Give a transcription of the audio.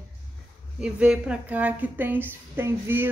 E veio pra cá que tem vida.